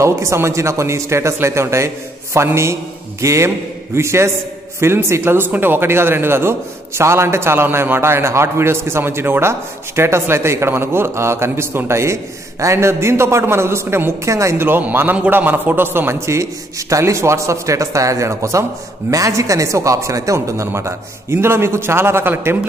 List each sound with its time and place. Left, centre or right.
0.0 s a man's voice: right
14.3 s speech: right
14.7 s a man's voice: right